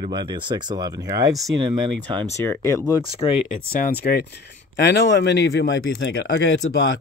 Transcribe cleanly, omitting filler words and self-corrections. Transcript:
By the 611 here. I've seen it many times here. It looks great. It sounds great. I know what many of you might be thinking. Okay, it's a Bach.